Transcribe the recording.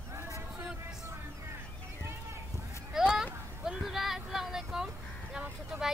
Hello বন্ধুরা, আসসালামু আলাইকুম। আমার ছোট ভাই।